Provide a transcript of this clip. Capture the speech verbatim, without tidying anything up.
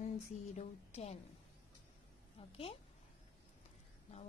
Zero ten. Okay. Now.